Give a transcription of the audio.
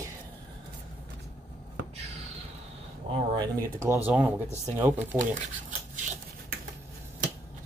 All right, let me get the gloves on and we'll get this thing open for you.